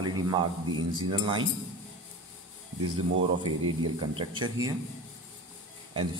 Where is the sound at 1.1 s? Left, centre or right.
Centre.